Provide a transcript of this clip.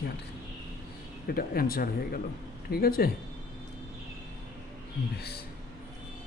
এটা অ্যান্সার হয়ে গেল, ঠিক আছে? বেশ।